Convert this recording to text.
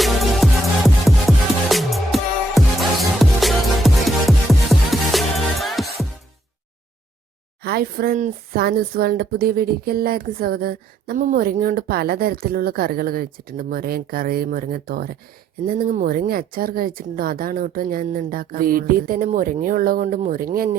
Hi friends, സാനൂസ് വേൾഡിന്റെ പുതിയ വീഡിയോക്ക് എല്ലാവർക്കും സ്വാഗതം. നമ്മൾ മുരിങ്ങ കൊണ്ട് പലതരത്തിലുള്ള കറികൾ കഴിച്ചിട്ടുണ്ട്. മുരിങ്ങ കറി, മുരിങ്ങ തോരൻ. എന്നാൽ നിങ്ങൾ മുരിങ്ങ അച്ചാർ കഴിച്ചിട്ടുണ്ടോ? അതാണ് കേട്ടോ ഞാൻ ഇന്ന് ഉണ്ടാക്കാൻ. വീട്ടിൽ തന്നെ മുരിങ്ങ ഉള്ളത് കൊണ്ട് മുരിങ്ങ.